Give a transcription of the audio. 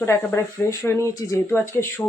করে একেবারে ফ্রেশ হয়ে নিয়েছি, যেহেতু আজকে।